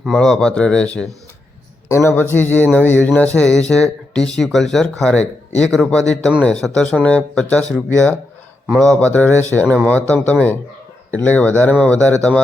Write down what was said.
મળવાપાત્ર રહેશે. એના પછી જે નવી યોજના છે એ છે ટિશ્યુ કલ્ચર ખારેક. એક રોપા દીઠ તમને 1750 રૂપિયા મળવાપાત્ર રહેશે અને મહત્તમ તમે, એટલે કે વધારેમાં વધારે તમારા.